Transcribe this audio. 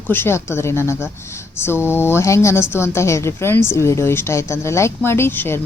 ಖುಷಿ ಆಗ್ತದೆ ರೀ ನನಗೆ. ಸೊ ಹೆಂಗೆ ಅನ್ನಿಸ್ತು ಅಂತ ಹೇಳ್ರಿ ಫ್ರೆಂಡ್ಸ್. ವಿಡಿಯೋ ಇಷ್ಟ ಆಯ್ತಂದ್ರೆ ಲೈಕ್ ಮಾಡಿ, ಶೇರ್.